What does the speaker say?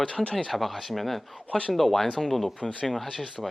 천천히 잡아가시면 훨씬 더 완성도 높은 스윙을 하실 수가.